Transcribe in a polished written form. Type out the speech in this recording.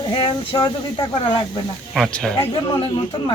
Help সহযোগিতা করা লাগবে না। আচ্ছা। একজন মনের মতন।